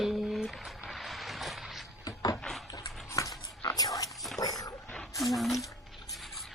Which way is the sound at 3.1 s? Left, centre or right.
Left.